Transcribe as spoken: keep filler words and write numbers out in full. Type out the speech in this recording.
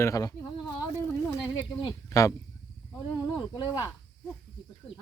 เลยนะครับเนาะ นี่ผมเอาดึงมาถึงนู่นในเรียกจงนี่ ครับ เอาดึงมานู่นก็เลยว่าโอ้จิไปขึ้น